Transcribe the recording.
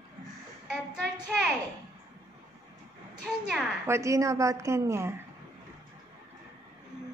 Letter K. Kenya. What do you know about Kenya?